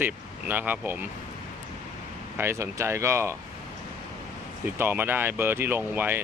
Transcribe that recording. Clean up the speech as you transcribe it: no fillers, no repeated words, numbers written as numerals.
10 นะครับผม ใครสนใจก็ ติดต่อมาได้เบอร์ที่ลงไว้